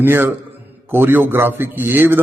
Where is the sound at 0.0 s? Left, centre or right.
Right.